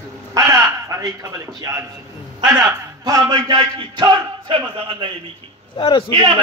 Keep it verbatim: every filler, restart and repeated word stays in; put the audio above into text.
Ana farai kabal kiyami, ana faman yaƙi tar, sai manzon Allah ya miƙe. Ya Rasulullah.